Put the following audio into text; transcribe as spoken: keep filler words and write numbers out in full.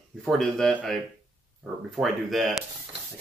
Before I did that, I, or before I do that, I